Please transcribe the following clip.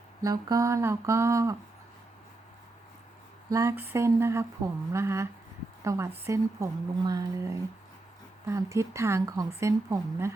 แล้วก็เราก็ ลากเส้นนะคะผมนะคะตวัดเส้นผมลงมาเลย ตามทิศทางของเส้นผมนะคะ